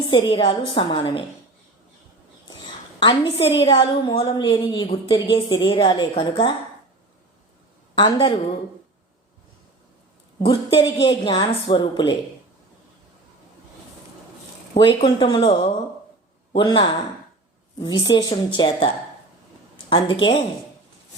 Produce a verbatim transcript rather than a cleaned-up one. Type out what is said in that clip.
శరీరాలు సమానమే. అన్ని శరీరాలు మూలం లేని ఈ గుర్తెరిగే శరీరాలే కనుక అందరూ గుర్తెరిగే జ్ఞానస్వరూపులే. వైకుంఠంలో ఉన్న విశేషం చేత అందుకే.